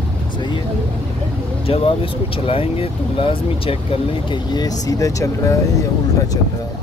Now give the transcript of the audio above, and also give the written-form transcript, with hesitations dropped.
सही है। जब आप इसको चलाएंगे तो लाजमी चेक कर लें कि ये सीधा चल रहा है या उल्टा चल रहा है।